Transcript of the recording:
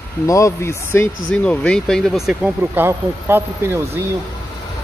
990, ainda você compra o carro com 4 pneuzinhos.